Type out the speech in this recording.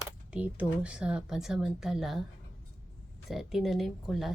Dito sa pansamantala, sa tinanim ko last.